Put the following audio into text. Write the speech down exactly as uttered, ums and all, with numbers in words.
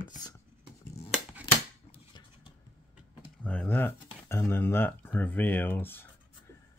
Like that, and then that reveals.